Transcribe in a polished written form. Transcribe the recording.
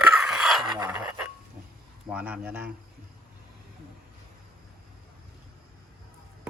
ครับหม้อครับ นี่หม้อน้ำยานาง